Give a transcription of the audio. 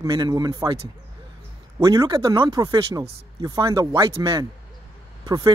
Men and women fighting. When you look at the non-professionals, you find the white man,